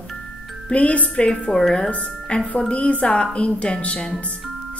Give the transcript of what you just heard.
Please pray for us and for these our intentions.